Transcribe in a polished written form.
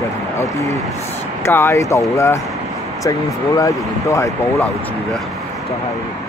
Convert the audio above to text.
同埋有啲街道咧，政府咧仍然都係保留住嘅，就係。